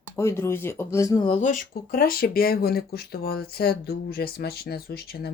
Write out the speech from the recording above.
Ой, друзі, облизнула ложку, краще б я його не куштувала. Це дуже смачне згущене.